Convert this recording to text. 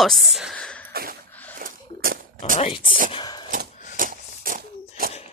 Alright.